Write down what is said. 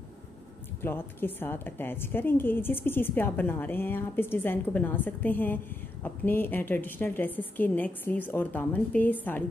Cloth के साथ attach करेंगे। जिस भी चीज़ पे आप बना रहे हैं, आप इस डिज़ाइन को बना सकते हैं अपने ट्रेडिशनल ड्रेसेस के नेक, स्लीव्स और दामन पे, साड़ी।